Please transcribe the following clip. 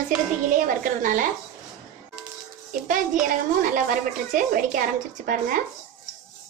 சிறு தீயிலேயே வறுக்கிறதுனால. இப்போ ஜீரகமும் நல்லா வறுபட்டுருச்சு, வெடிக்க ஆரம்பிச்சிருச்சு பாருங்கள்.